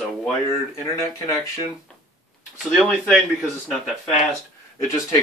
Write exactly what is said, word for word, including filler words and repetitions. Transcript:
A wired internet connection. So the only thing, because it's not that fast, it just takes